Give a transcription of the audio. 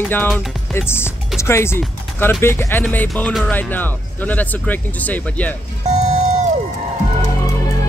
Down. It's crazy. Got a big anime boner right now. Don't know if that's the correct thing to say, but yeah.